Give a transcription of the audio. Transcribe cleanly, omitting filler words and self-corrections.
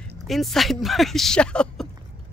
Inside my shell.